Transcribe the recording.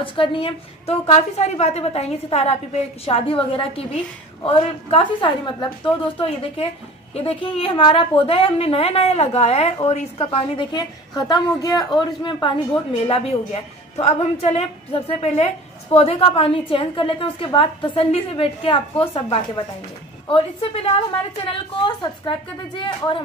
करनी है। तो काफ़ी सारी बातें बताएंगे सितारा आपी पे, शादी वगैरह की भी और काफ़ी सारी मतलब। तो दोस्तों ये देखिए ये हमारा पौधा है, हमने नया नया लगाया है और इसका पानी देखिए ख़त्म हो गया और इसमें पानी बहुत मेला भी हो गया है। तो अब हम चलें सबसे पहले इस पौधे का पानी चेंज कर लेते हैं, उसके बाद तसल्ली से बैठ के आपको सब बातें बताएंगे। और इससे पहले आप हमारे चैनल को सब्सक्राइब कर दीजिए और।